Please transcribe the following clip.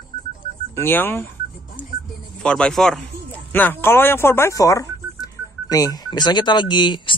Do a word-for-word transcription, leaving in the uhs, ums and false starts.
Ini yang four by four. Nah, kalau yang four by four nih, misalnya kita lagi.